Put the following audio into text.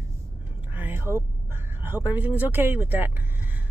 I hope everything's okay with that.